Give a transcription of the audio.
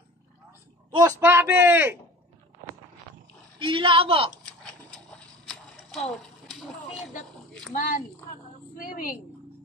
Boss Bobby! Ila ba? So, to see that man swimming.